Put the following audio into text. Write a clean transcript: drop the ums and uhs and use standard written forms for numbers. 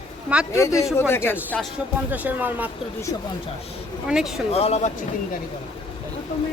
মাত্র 250। 450-এর মাল মাত্র 250। অনেক সুন্দর। All over chicken curry করা।